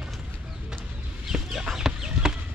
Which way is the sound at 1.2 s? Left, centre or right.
Centre.